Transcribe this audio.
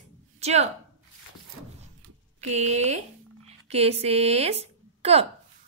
Ch. K. K says K.